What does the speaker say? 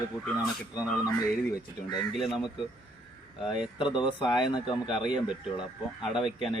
കൂട്ടിൽ നിന്നാണ് കിട്ടണമെന്നുള്ളത് നമ്മൾ എഴുതി വെച്ചിട്ടുണ്ട്. എങ്കിലേ നമുക്ക് എത്ര ദിവസമായെന്നൊക്കെ നമുക്ക് അറിയാൻ പറ്റുള്ളൂ. അപ്പോൾ അട വയ്ക്കാനായിട്ട്.